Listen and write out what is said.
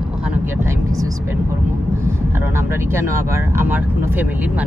ওখানো গিয়া টাইম কিছু স্পেন্ড করমু, কারণ আমরার ইখানো আবার আমার কুনু ফ্যামিলির মানুষ।